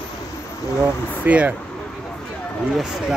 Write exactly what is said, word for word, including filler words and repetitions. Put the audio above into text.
Without fear. Yes,